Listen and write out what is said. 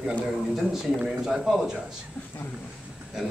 On there and you didn't see your names, I apologize. And